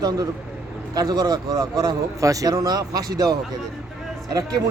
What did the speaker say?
কার্যকর করা হোক, কেননা ফাঁসি দেওয়া হোক এদের। এরা কেমন।